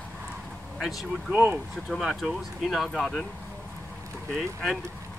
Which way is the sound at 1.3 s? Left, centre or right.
Right.